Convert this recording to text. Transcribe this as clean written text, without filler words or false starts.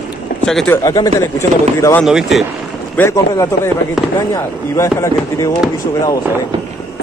Ya que estoy acá me están escuchando porque estoy grabando, ¿viste? Voy a comprar la torre de paquete caña y voy a dejar la que tiré vos y yo grabo, ¿sabés?